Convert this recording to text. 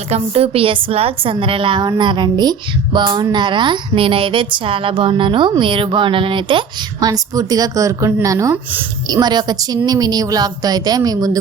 Welcome to PS vlogs. అందరు ఎలా ఉన్నారండి? బాగున్నారా? నేనైతే చాలా బాగున్నాను. మీరు బాగుండాలని అయితే మనస్ఫూర్తిగా కోరుకుంటున్నాను. మరి ఒక చిన్ని మినీ వ్లాగ్తో అయితే మీ ముందుకు.